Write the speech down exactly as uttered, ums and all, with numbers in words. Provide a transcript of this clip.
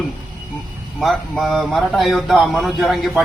म- म- मराठा योद्धा मनोज जरांगे Patil.